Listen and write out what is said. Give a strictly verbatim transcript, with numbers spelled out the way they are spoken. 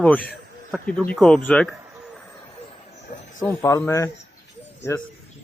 Taki drugi Kołobrzeg. Są palmy, jest.